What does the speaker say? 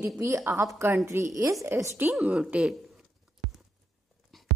GDP of country is estimated.